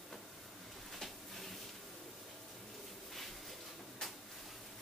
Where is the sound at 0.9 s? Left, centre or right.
Centre.